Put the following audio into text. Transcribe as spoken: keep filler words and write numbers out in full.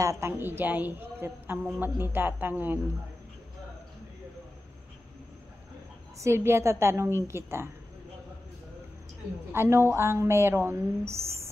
Tatang ijay, ket ammo met ni tatangen. Sylvia, tatanungin kita. Ano ang meron?